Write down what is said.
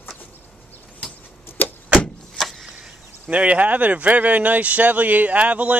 And there you have it, a very, very nice Chevy Avalanche.